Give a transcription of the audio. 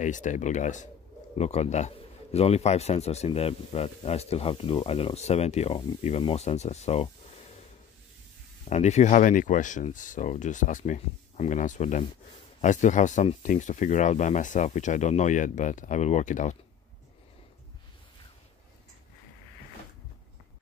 Astable, guys. Look at that. There's only 5 sensors in there, but I still have to do, I don't know, 70 or even more sensors. So, and if you have any questions, so just ask me. I'm gonna answer them. I still have some things to figure out by myself, which I don't know yet, but I will work it out.